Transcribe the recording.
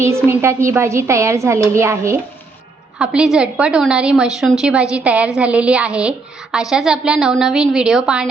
20 मिनिटात ही भाजी तयार झालेली आहे. आपली झटपट होणारी मशरूमची भाजी तयार झालेली आहे. अशाच आपल्या नवनवीन व्हिडिओ पाहण्या.